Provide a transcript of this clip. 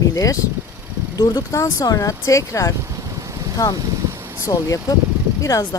Durduktan sonra tekrar tam sol yapıp biraz daha.